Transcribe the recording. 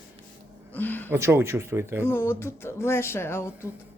От що ви чувствуєте? Ну, отут легше, а отут.